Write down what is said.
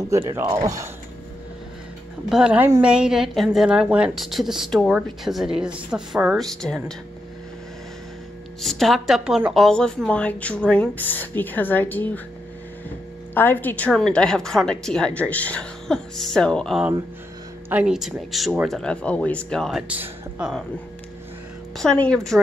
Good at all. But I made it, and then I went to the store because it is the first, and stocked up on all of my drinks because I've determined I have chronic dehydration. So I need to make sure that I've always got plenty of drinks.